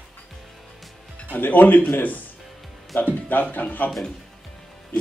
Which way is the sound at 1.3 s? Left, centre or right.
Left.